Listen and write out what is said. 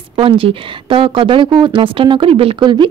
Spongy. ତ କଦଳୀକୁ ନଷ୍ଟ ନ କରି ବିଲକୁଲ ବି।